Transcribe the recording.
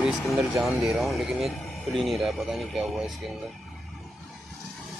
इसके अंदर जान दे रहा हूँ, लेकिन ये खुल ही नहीं रहा है, पता नहीं क्या हुआ इसके अंदर।